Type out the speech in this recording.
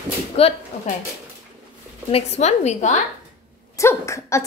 Good. Okay. Next one we got toque. A